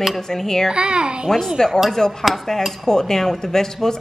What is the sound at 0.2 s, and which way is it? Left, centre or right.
Speech, centre.